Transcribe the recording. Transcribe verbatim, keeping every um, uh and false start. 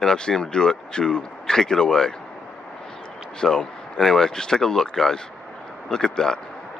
And I've seen them do it to take it away. So anyway, just take a look, guys. Look at that.